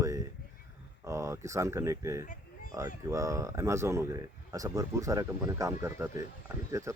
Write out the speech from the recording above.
आहे, किसान कनेक्ट आहे किंवा ॲमेझॉन वगैरे, अशा भरपूर साऱ्या कंपन्या काम करतात आहे आणि त्याच्यात.